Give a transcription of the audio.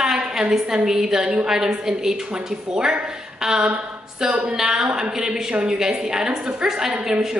And they send me the new items in a 24. So now I'm gonna be showing you guys the items. The first item I'm gonna be showing